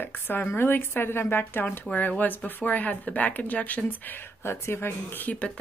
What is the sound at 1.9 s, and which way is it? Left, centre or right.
Speech, left.